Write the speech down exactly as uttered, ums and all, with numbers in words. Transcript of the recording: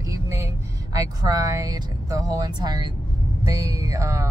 Evening, I cried the whole entire day. Um,